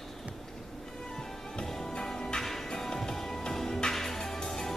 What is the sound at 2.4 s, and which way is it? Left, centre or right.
Music, centre.